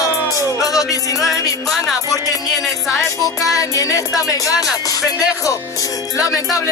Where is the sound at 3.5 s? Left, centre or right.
Left.